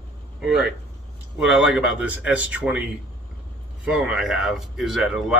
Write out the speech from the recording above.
All right, what I like about this S20 phone I have is that it allows